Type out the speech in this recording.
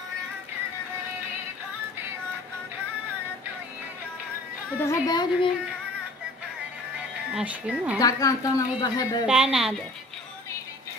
É da Rebelde mesmo. Acho que não. Tá cantando a da Rebelde. Tá nada.